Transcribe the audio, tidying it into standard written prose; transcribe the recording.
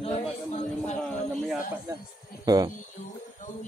Yung mga namayapa na. Oh.